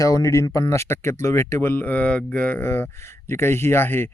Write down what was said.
निडीन 50 टक्क्यातलं व्हेटेबल जे काही ही आहे.